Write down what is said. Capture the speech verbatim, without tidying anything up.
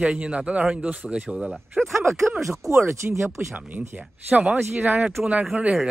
心呢？到那时候你都死个球子了。所以他们根本是过着今天不想明天。像王岐山、像中南坑这些人。